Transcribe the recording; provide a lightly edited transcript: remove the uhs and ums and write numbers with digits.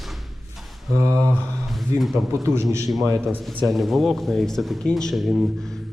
Він там потужніший, має там спеціальні волокна і все таке інше. Він